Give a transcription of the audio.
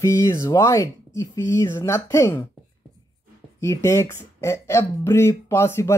If he is void, if he is nothing, he takes every possible.